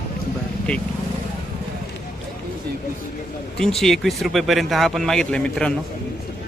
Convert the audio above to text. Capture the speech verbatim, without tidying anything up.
बरं, ठीक. तीनशे एकवीस रुपयेपर्यंत हा पण मागितला मित्रांनो.